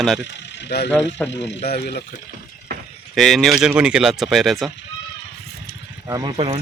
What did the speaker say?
येणार आहेत? डावीच खाली दोन्ही. डावीला खट. हे नियोजन कोणी केलं आजचं पायऱ्याचं? अमोल पलवान.